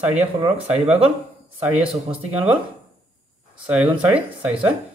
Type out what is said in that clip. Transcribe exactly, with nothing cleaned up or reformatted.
চাৰিয়ে ষোল্লক চাৰিবাৰ গ'ল, চাৰিয়ে চৌষষ্ঠি কিমান গ'ল? চাৰি গুণ চাৰি, চাৰি ছয়।